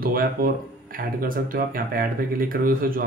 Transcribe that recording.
दो ऐप और ऐड कर सकते हो आप। यहाँ पे ऐड पे क्लिक करोगे दोस्तों जो।